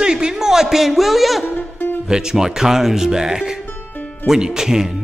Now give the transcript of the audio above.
Sheep in my pen, will you? Fetch my combs back when you can.